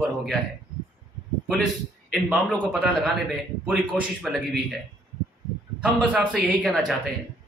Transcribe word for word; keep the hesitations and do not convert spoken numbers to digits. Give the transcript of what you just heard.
हो गया है। पुलिस इन मामलों को पता लगाने में पूरी कोशिश में लगी हुई है। हम बस आपसे यही कहना चाहते हैं।